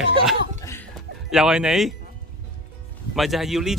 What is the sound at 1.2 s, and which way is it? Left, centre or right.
Speech, centre.